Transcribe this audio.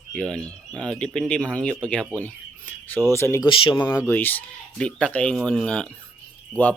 Yun. Depende mahangyo paghapon eh. So sa negosyo mga guys, di ta kaingon nga.